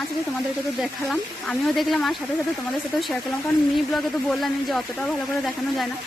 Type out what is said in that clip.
আছে তোমাদেরকে তো দেখালাম, আমিও দেখলাম আর সাথে সাথে তোমাদের সাথেও শেয়ার করলাম, কারণ মিনি ব্লগে তো বললামই যে অতটাও ভালো করে দেখানো যায় না।